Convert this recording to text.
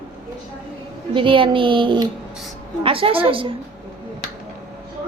বিরিয়ানি। আসো আসো আসো।